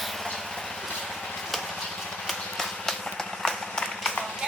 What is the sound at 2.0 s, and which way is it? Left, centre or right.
Horse, centre.